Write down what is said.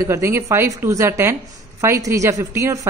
कर देंगे। 5 2 जा 10, 5 3 जा 15 और